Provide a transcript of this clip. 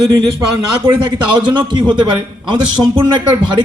যদি নির্দেশ পালন না করে থাকি তার জন্য কি হতে পারে, আমাদের সম্পূর্ণ একটা ভারী।